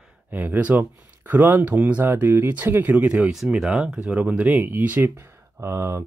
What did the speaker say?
예, 그래서 그러한 동사들이 책에 기록이 되어 있습니다. 그래서 여러분들이 20,